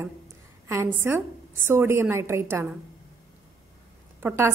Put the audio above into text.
Answer sodium nitrate ആണ്.